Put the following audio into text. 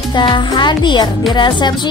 Hadir di resepsi.